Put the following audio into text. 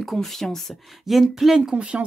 Confiance. Il y a une pleine confiance.